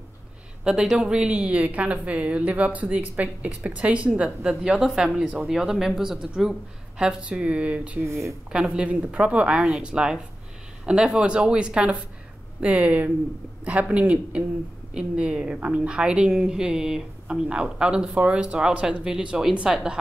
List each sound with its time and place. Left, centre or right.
0.7 s a woman's voice: centre
8.1 s a woman's voice: right
8.5 s a woman's voice: centre